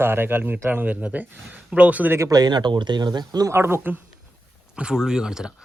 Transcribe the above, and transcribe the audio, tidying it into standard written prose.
6.25 മീറ്ററാണ് വരുന്നത്. ബ്ലൗസ് ഇതിലേക്ക് പ്ലെയിൻ ആട്ടോ കൊടുത്തിരിക്കുന്നത്. ഒന്നും അവിടെ നോക്കും, ഫുൾ വ്യൂ കാണിച്ചു തരാം.